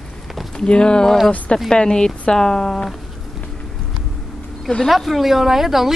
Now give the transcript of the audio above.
Jo, stepenica. Kad bi napravili onaj jedan.